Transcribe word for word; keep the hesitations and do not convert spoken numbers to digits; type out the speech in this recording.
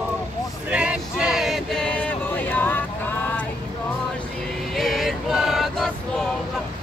Sreće devojaka i Božijeg blagoslova.